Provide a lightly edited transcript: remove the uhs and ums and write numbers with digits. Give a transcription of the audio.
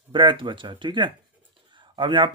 Breath बचा, ठीक है। अब यहाँ।